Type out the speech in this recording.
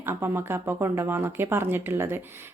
അപ്പം നമുക്ക് അപ്പോൾ കൊണ്ടുപോകാന്നൊക്കെ പറഞ്ഞിട്ടുള്ളത്.